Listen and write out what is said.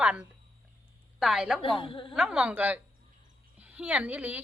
านตายลางหม่อง ลางหม่องก็เฮี้ยนอีหลี